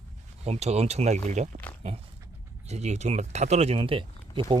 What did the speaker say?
엄청나게 길죠. 예. 이게 지금 다 떨어지는데 이거 보면.